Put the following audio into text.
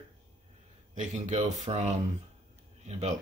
They can go from about